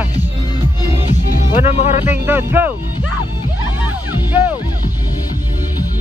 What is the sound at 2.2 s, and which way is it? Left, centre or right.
Speech, centre.